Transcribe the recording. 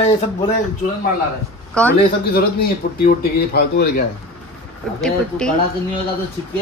ये सब बोले चूरन मार ला रहा है। कौन? बोले ये सब की जरूरत नहीं है, पुट्टी वुट्टी की, ये फालतू वाले क्या है। Putty putty. कड़ा नहीं होगा तो चिपके।